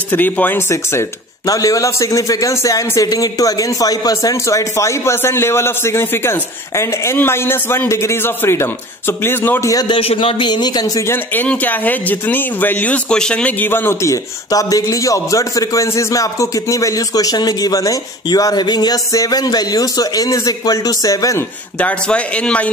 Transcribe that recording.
3.68. Now level of significance, say I am setting it to again 5%. So at 5% level of significance and n minus 1 degrees of freedom. So please note here, there should not be any confusion. N क्या है, जितनी values question में given होती है। तो आप देख लीजिए observed frequencies में आपको कितनी values question में given है। You are having here 7 values, so n is equal to 7. That's why n